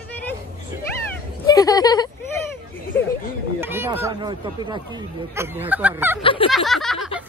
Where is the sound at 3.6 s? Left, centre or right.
Centre.